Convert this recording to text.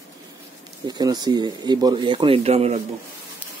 এখানে এই বড়, এখন এই ড্রামে রাখবো।